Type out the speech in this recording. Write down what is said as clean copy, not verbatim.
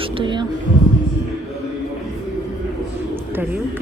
Коштує. Тарілки.